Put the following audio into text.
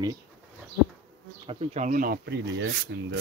Atunci, în luna aprilie, când